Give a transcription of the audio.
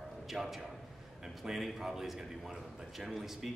Job jar. And planning probably is going to be one of them, but generally speaking,